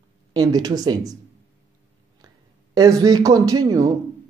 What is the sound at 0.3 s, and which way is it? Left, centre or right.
Speech, centre.